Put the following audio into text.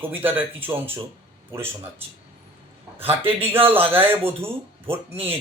কবিতাটার কিছু অংশ পড়ে শোনাচ্ছি। ঘাটে ডিঙা লাগায় বধূ ভোট নিয়ে।